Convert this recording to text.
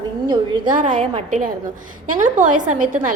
കവിഞ്ഞൊഴുകാറായ മട്ടിലായിരുന്നു. ഞങ്ങൾ പോയ സമയത്ത്.